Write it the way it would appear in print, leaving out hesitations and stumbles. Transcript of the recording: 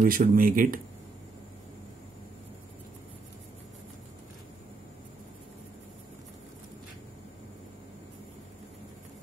We should make it.